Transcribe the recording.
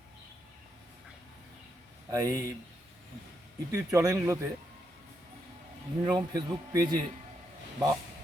এই ইউটিউব চ্যানেলগুলোতে, বিভিন্ন রকম ফেসবুক পেজে বা।